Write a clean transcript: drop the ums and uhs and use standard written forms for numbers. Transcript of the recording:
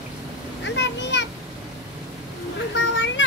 Ambar lihat. Berubah warna.